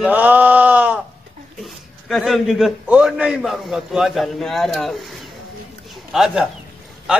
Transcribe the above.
कसम जुगत। ओ नहीं मारूंगा, तू आजा। चल मैं आ रहा हूँ। आजा।